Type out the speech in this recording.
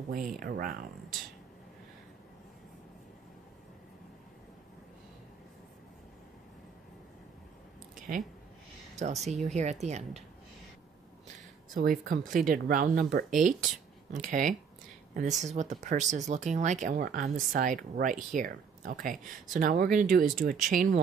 Way around. Okay, so I'll see you here at the end. So we've completed round number 8, okay, and this is what the purse is looking like, and we're on the side right here. Okay, so now what we're going to do is do a chain 1.